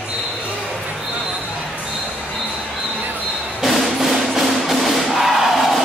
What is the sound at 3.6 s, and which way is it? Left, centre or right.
Music, centre.